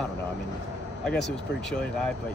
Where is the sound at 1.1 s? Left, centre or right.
Centre.